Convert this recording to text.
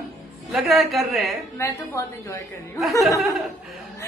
लग रहा है कर रहे हैं। मैं तो बहुत एंजॉय कर रही हूँ।